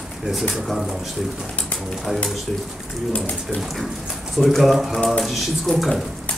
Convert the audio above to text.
政策判断をしていくと、対応していくというのが1点目。それから実質国会。